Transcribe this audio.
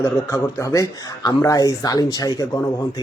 রক্ষা করতে হবে। আমরা এই জালিম শাহীকে গণভবন থেকে।